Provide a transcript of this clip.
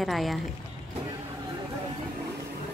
आया है।